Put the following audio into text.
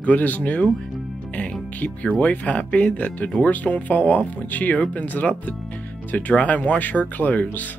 Good as new, and keep your wife happy that the doors don't fall off when she opens it up to dry and wash her clothes.